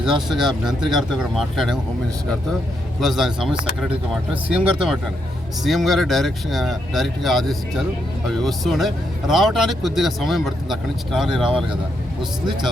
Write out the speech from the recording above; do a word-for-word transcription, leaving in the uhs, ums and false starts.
డిజాస్టర్గా మంత్రి గారితో కూడా మాట్లాడాము, హోమ్ మినిస్టర్ గారితో, ప్లస్ దానికి సంబంధించి సెక్రటరీతో మాట్లాడాము, సీఎం గారితో మాట్లాడాము. సీఎం గారే డైరెక్షన్ డైరెక్ట్గా ఆదేశించారు. అవి వస్తూనే రావడానికి కొద్దిగా సమయం పడుతుంది. అక్కడి నుంచి ట్రావెల్ రావాలి కదా, వస్తుంది.